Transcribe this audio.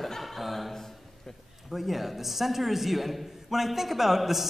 But yeah, the center is you. And when I think about the